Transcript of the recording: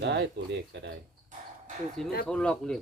ได้ตัวเลขก็ได้ จังสิมันเขาล็อกเลข